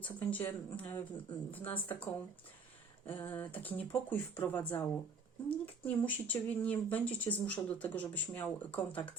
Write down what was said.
Co będzie w nas taki niepokój wprowadzało. Nikt nie musi ciebie, nie będzie cię zmuszał do tego, żebyś miał kontakt.